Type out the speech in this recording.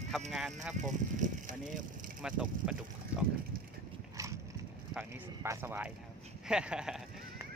ทำงานนะครับผม วันนี้มาตกปลาดุกต่อครับ ฝั่งนี้ปลาสวายนะครับ